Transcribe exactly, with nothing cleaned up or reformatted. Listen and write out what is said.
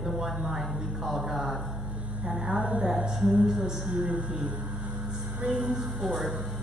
The one mind we call God. And out of that changeless unity springs forth.